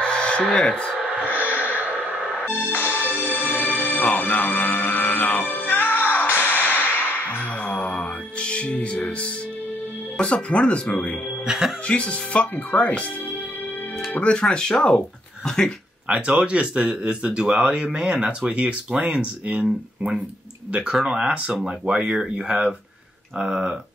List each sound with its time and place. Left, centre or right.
0.0 s a sound: centre
0.5 s speech: left
1.5 s snort: left
2.4 s music: left
8.8 s speech: left
11.4 s speech: centre
11.9 s speech: left
14.2 s speech: centre
16.1 s speech: centre